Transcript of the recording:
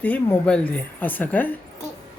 दे, mobile दे, असं काय?